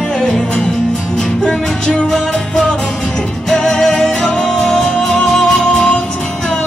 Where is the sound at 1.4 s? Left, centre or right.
Left.